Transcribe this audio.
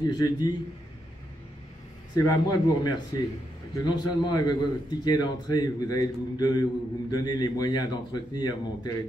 Je dis, c'est à moi de vous remercier. Parce que non seulement avec votre ticket d'entrée, vous me donnez les moyens d'entretenir mon territoire.